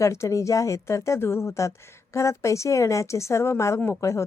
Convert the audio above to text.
अडचणी ज्या आहेत तर त्या दूर होतात. घरात पैसे येण्याचे सर्व मार्ग मोकळे होतात.